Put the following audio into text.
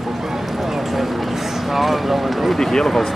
Die gele valt.